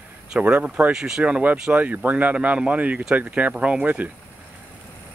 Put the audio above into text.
So whatever price you see on the website, you bring that amount of money, you can take the camper home with you.